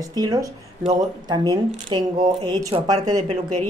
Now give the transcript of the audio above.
Estilos. Luego también he hecho, aparte de peluquería,